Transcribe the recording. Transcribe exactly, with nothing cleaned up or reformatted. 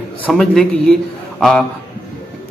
समझ लें कि ये आ,